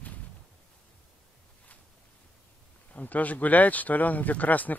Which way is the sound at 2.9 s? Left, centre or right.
Left.